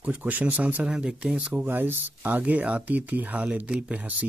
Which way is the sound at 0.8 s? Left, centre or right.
Centre.